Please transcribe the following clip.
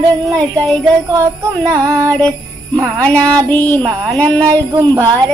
കൈകൾ കോർക്കും നാട്, മാനാഭിമാനം നൽകും.